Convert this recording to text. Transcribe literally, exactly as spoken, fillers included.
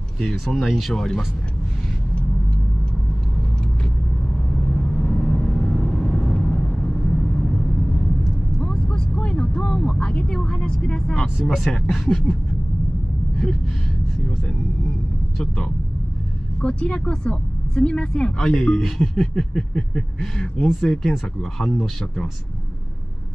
っていう、そんな印象はありますね。もう少し声のトーンを上げてお話しください。あ、すいません。すいません。ちょっと。こちらこそ、すみません。あ、いえいえ。音声検索が反応しちゃってます。